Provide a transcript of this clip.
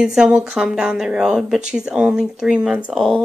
Some will come down the road, but she's only 3 months old.